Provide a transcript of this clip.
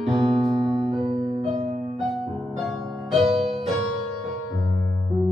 (no speech)